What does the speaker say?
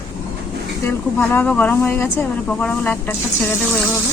তেল খুব ভালোভাবে গরম হয়ে গেছে, এবারে পকোড়াগুলো একটা একটা ছেড়ে দেবো এভাবে।